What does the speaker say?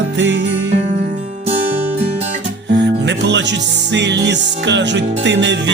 Не плачуть сильні, скажуть, ти не.